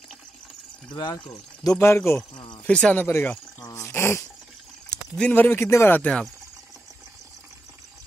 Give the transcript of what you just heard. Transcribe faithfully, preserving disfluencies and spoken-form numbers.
दोपहर को। दोपहर को। हाँ। फिर से आना पड़ेगा। हाँ। दिन भर में कितने बार आते हैं आप?